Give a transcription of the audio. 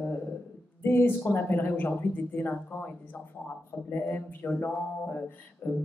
Ce qu'on appellerait aujourd'hui des délinquants et des enfants à problème, violents,